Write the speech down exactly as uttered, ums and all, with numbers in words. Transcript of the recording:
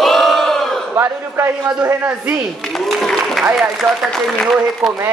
Barulho pra rima do Renanzinho. Aí a Jota terminou, recomeça.